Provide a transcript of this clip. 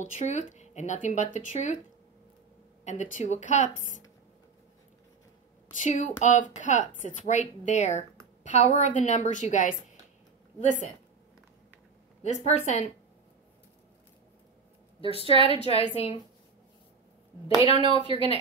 Truth and nothing but the truth. And the Two of Cups. Two of Cups. It's right there. Power of the numbers, you guys. Listen. This person, they're strategizing. They don't know if you're going to